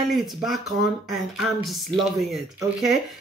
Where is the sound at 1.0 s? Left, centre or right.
Centre.